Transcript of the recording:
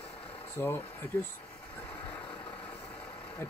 So I